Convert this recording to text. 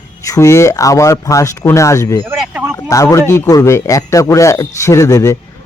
ছুঁয়ে আবার ফার্স্ট কোণে আসবে। তারপরে কি করবে, একটা করে ছেড়ে দেবে।